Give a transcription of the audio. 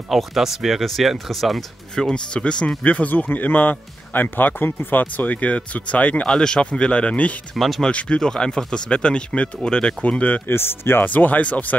Auch das wäre sehr interessant für uns zu wissen. Wir versuchen immer, ein paar Kundenfahrzeuge zu zeigen. Alle schaffen wir leider nicht. Manchmal spielt auch einfach das Wetter nicht mit oder der Kunde ist ja so heiß auf sein